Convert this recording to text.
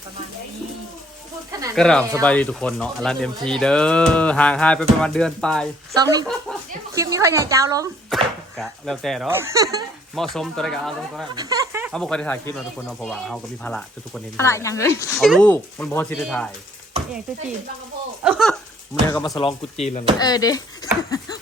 กราบสบายดีทุกคนเนาะอลันเอ็มทีเด้อห่างหายไปประมาณเดือนปลาย สองนี้คลิปนี้ค่อยใหญ่เจ้าลง กะแล้วแต่เนาะเหมาะสมตัวใดก็เอาลงตัวนั้นเอาบ่ค่อยได้ถ่ายคลิปเนาะทุกคนเนาะเพราะว่าเฮาก็มีภาระคือทุกคนเห็น อะไรอย่างเลย เอาลูกมันบ่พอสิได้ถ่าย เองตัวจีน มื้อนี้ก็มาสลองกุจีนแล้วเนาะ เออเด้